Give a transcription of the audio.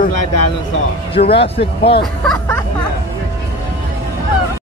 Like dinosaur. Jurassic Park. Yeah.